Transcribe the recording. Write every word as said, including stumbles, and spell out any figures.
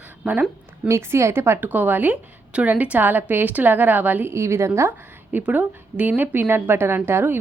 మనం మిక్సీ అయితే పట్టుకోవాలి. చూడండి, చాలా పేస్ట్ లాగా రావాలి ఈ విధంగా. ఇప్పుడు దీన్నే పీనట్ బటర్ అంటారు.